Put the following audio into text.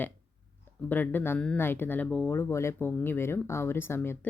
Bread നന്നായിട്ട് നല്ല ball പോലെ പൊങ്ങി വരും. ആ ഒരു സമയത്ത്.